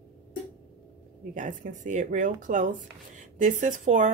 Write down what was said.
You guys can see it real close. This is for